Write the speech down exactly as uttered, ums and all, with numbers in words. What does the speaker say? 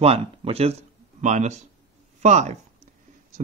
one, which is minus five. So